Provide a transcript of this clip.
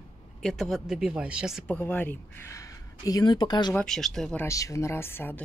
этого добиваюсь. Сейчас и поговорим. И, ну и покажу вообще, что я выращиваю на рассаду.